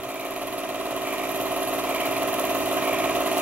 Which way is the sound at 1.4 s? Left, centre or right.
Right.